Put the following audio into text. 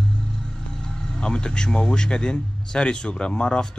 همونطور که شما اوش کدین، سر صبح را ما رفتم.